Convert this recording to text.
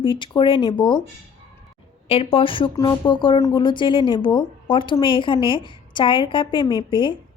Bit করে নেব। এরপর শুকনো উপকরণগুলো চেলে নেব। প্রথমে এখানে চায়ের কাপে মেপে।